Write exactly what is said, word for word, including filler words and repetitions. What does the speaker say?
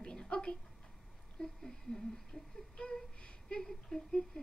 Bine, ok.